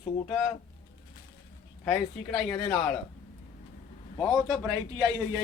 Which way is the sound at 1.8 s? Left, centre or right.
Centre.